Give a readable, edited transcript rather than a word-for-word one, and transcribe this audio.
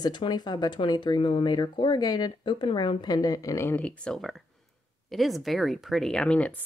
It's a 25 by 23 millimeter corrugated open round pendant in antique silver. It is very pretty. I mean, it's